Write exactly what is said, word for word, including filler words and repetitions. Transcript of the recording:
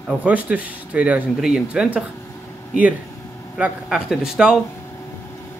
Augustus tweeduizend drieëntwintig. Hier vlak achter de stal.